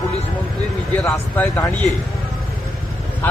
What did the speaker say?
Police মন্ত্রী নিজে রাস্তায় দাঁড়িয়ে।